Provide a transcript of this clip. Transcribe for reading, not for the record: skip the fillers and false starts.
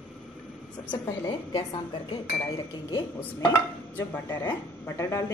सबसे पहले gas on करके कढ़ाई रखेंगे, उसमें जो बटर है बटर डाल।